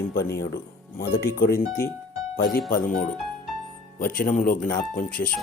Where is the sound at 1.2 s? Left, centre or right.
Left.